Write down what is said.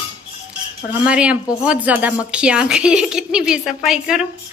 और हमारे यहाँ बहुत ज़्यादा मक्खियाँ आ गई है, कितनी भी सफाई करो।